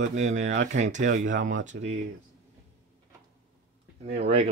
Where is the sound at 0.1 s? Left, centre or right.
Right.